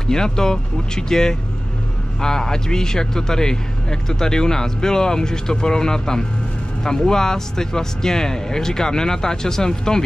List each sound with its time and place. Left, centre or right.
0.0 s a man's voice: left